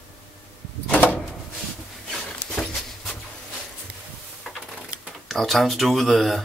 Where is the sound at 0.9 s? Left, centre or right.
Left.